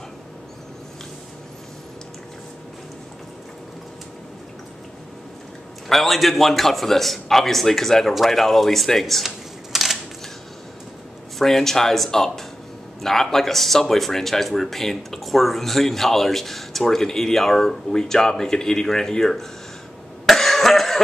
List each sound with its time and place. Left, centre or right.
5.9 s speech: centre
11.3 s speech: centre
20.2 s cough: centre